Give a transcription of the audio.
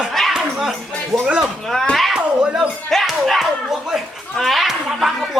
มาบวกแล้วเริ่ม โอ้ยเริ่ม บวกไป บังก็บว